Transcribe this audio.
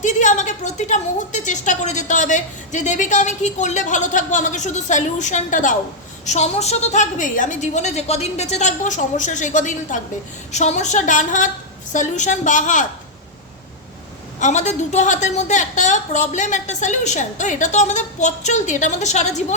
দিয়ে আমাকে প্রতিটা মুহূর্তে চেষ্টা করে যেতে হবে যে দেবিকা, আমি কি করলে ভালো থাকবো, আমাকে শুধু সলিউশনটা দাও। সমস্যা তো থাকবেই, আমি জীবনে যে কদিন বেঁচে থাকবো সমস্যা সে কদিন থাকবে। সমস্যা ডান হাত, সলিউশন বাঁ হাত। আমাদের দুটো হাতের মধ্যে একটা প্রবলেম, একটা সলিউশন। তো এটা তো আমাদের পথ চলতি, এটা আমাদের সারা জীবন।